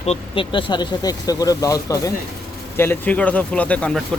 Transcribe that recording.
প্রত্যেকটা শাড়ির সাথে এক্সট্রা করে ব্লাউজ পাবেন, চাইলে থ্রি কোয়ার্টার অথবা ফুল হাতে কনভার্ট।